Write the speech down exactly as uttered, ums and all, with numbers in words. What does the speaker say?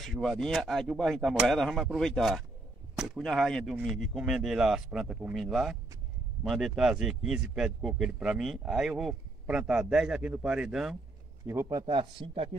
Chuvadinha, aí o barrinho tá morrendo, vamos aproveitar. Eu fui na rainha domingo e encomendei lá as plantas comigo lá. Mandei trazer quinze pés de coqueiro pra mim. Aí eu vou plantar dez aqui no paredão e vou plantar cinco aqui.